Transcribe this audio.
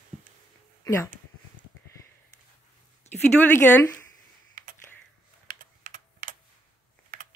Now, if you do it again,